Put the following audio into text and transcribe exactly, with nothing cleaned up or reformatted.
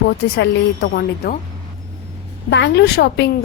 ಪೋತೀಸಲ್ಲಿ ತೊಗೊಂಡಿದ್ದು. ಬ್ಯಾಂಗ್ಳೂರ್ ಶಾಪಿಂಗ್.